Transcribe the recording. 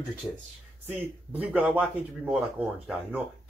See, blue guy, why can't you be more like orange guy? You know,